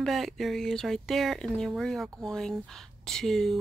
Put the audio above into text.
Back there he is right there, and then we are going to